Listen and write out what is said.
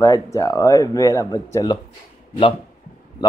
बच्चा, ओए मेरा बच्चा, लो लो।